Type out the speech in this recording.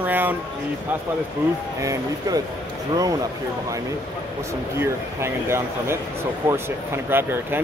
Around, we passed by this booth and we've got a drone up here behind me with some gear hanging down from it. So of course it kind of grabbed our attention.